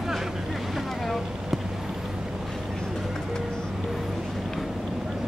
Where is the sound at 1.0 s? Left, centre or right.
Centre.